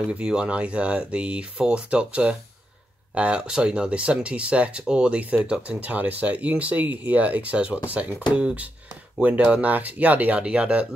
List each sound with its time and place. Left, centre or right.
0.2 s speech: centre